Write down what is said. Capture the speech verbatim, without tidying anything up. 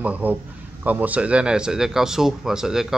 Mở hộp. Còn một sợi dây này là sợi dây cao su và sợi dây cao.